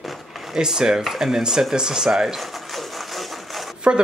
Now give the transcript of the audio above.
a sieve and then set this aside. For the